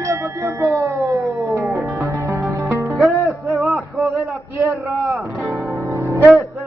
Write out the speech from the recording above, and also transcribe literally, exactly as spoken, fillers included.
Tiempo, tiempo. Crece bajo de la tierra. Ese.